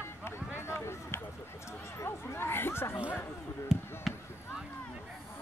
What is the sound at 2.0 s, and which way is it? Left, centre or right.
Speech, left.